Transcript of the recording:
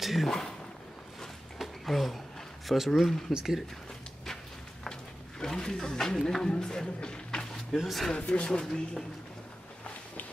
Two. Bro, first room, let's get it. I don't think this is it, nigga. This is the first one.